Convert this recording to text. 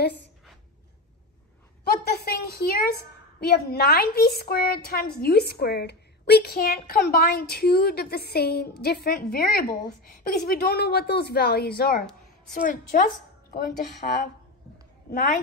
But the thing here is we have 9v squared times u squared. We can't combine two of the same different variables because we don't know what those values are. So we're just going to have 9.